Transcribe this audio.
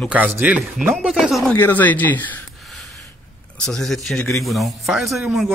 No caso dele, não botar essas mangueiras aí de... Essas receitinhas de gringo não. Faz aí uma.